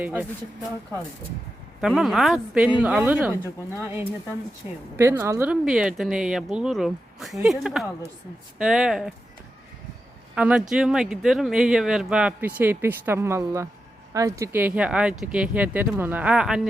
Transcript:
Azıcık daha kaldı. Tamam at, ben alırım. Yapacak ona, Ehya'dan şey olur. Ben alırım bir yerden eye bulurum. Köyden de alırsın. Ee. Anacığıma giderim, eye ver bana bir şey peştemalla. Azıcık ehya, azıcık ehya derim ona. Aa, anne.